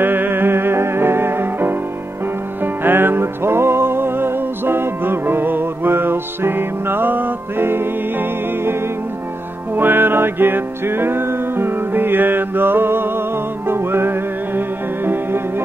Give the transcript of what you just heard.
And the toils of the road will seem nothing when I get to the end of the way.